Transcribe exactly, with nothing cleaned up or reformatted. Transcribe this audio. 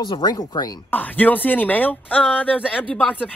Of wrinkle cream. Ah, you don't see any mail? Uh, there's an empty box of